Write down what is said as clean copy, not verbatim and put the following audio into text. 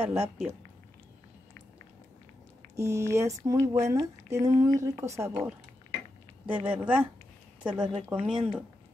Al apio. Y es muy buena, tiene muy rico sabor. De verdad, se los recomiendo.